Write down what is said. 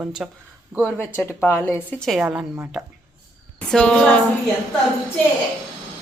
కొంచెం గోరువెచ్చటి పాలేసి చేయాలన్నమాట. సో ఎంత రుచే.